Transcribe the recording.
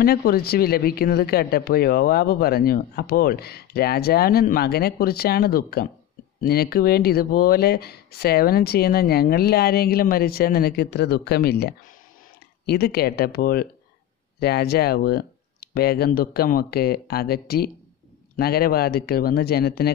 കുറിച്ച് വിലപിക്കുന്നത് കേട്ടപ്പോൾ യോവാബ് പറഞ്ഞു, അപ്പോൾ രാജാവിന് മകനെക്കുറിച്ചാണ് ദുഃഖം. നിനക്ക് വേണ്ടി ഇതുപോലെ സേവനം ചെയ്യുന്ന ഞങ്ങളിൽ ആരെങ്കിലും മരിച്ചാൽ നിനക്ക് ഇത്ര ദുഃഖമില്ല. ഇത് കേട്ടപ്പോൾ രാജാവ് വേഗം ദുഃഖമൊക്കെ അകറ്റി നഗരവാതിക്കൽ വന്ന് ജനത്തിനെ